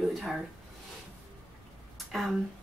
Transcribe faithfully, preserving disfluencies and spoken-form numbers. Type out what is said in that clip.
Really tired. Um.